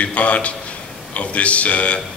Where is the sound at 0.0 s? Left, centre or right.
Left.